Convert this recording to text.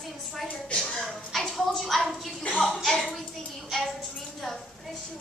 Famous writer. I told you I would give you all everything you ever dreamed of. But if she